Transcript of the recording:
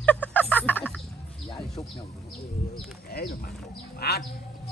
Dạ xúc nhau cái kể rồi mà một bát.